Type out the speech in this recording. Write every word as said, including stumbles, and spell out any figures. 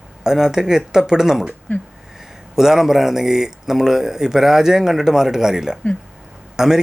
അതിനകത്തേക്ക് എത്തപ്പെടും നമ്മൾ. ഉദാഹരണം പറയുകയാണെങ്കിൽ, നമ്മൾ ഈ പരാജയം കണ്ടിട്ട് മാറിയിട്ട് കാര്യമില്ല. അമേരിക്ക.